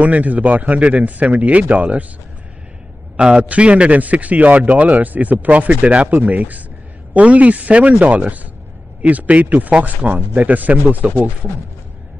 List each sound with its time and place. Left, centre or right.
0.0 s speech: right
3.2 s a man's voice: centre